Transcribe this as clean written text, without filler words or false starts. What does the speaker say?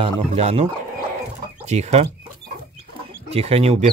Гляну, гляну. Тихо. Тихо, не убегай.